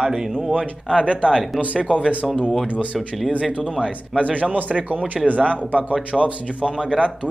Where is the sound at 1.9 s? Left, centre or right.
Right.